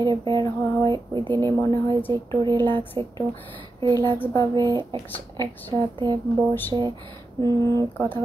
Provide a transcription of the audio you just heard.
বের হওয়া হয়, ওই দিনই মনে হয় যে একটু রিল্যাক্সভাবে একসাথে বসে কথা।